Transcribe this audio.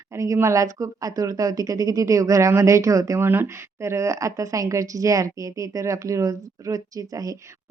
कारण की मलाच खूप आतुरता होती कधी कधी देवघरामध्ये ठेवते म्हणून. तर आता सायंकाळची जी आरती आहे ती तर आपली रोजचीच आहे.